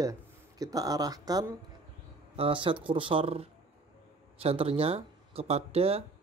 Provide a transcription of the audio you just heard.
Kita arahkan set kursor centernya kepada